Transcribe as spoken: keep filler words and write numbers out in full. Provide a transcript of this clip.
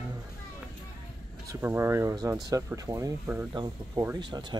Super Mario is on set for twenty, for down from forty, so that's